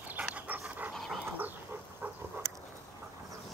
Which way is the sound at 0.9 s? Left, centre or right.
Centre.